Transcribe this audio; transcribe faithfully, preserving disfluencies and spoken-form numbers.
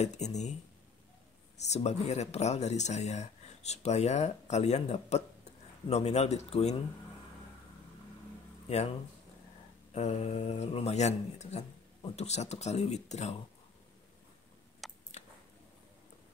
Ini sebagai referral dari saya supaya kalian dapat nominal Bitcoin yang eh, lumayan gitu kan untuk satu kali withdraw.